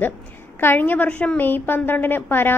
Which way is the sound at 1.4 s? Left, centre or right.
Left.